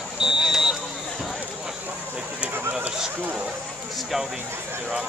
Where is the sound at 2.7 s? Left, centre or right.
Right.